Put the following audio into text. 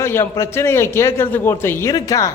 என் பிரச்சனையை கேட்கறதுக்கு ஒருத்தன் இருக்கான்.